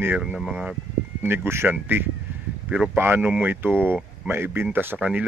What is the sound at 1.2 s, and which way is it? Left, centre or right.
Speech, right.